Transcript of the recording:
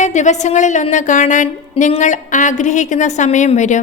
ദിവസങ്ങളിലൊന്ന് കാണാൻ നിങ്ങൾ ആഗ്രഹിക്കുന്ന സമയം വരും.